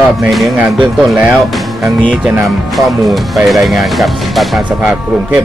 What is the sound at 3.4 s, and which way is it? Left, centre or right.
Speech, centre.